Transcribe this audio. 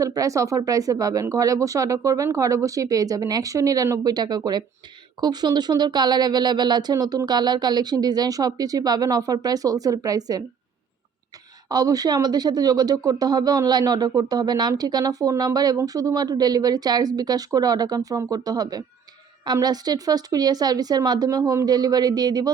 Price offer প্রাইসে পাবেন। ঘরে বসে অর্ডার করবেন, ঘরে বসেই পেয়ে যাবেন 199 টাকা করে। খুব সুন্দর সুন্দর কালার অ্যাভেলেবেল আছে, নতুন colour collection design সব কিছুই পাবেন offer price wholesale প্রাইসে। অবশ্যই আমাদের সাথে যোগাযোগ করতে হবে, অনলাইন অর্ডার করতে হবে, নাম, ঠিকানা, ফোন নাম্বার এবং শুধুমাত্র ডেলিভারি চার্জ বিকাশ করে অর্ডার কনফার্ম করতে হবে। আমরা stayed fast courier সার্ভিসের মাধ্যমে হোম ডেলিভারি দিয়ে দিব।